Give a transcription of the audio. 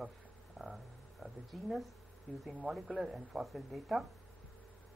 of the genus using molecular and fossil data.